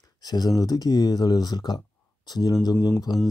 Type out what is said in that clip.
세상은 어떻게 달라졌을까? 천지는 종종.